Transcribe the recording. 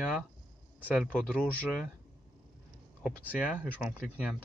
Cel podróży, opcje, już mam kliknięte.